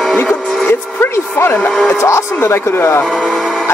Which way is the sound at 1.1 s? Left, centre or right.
Left.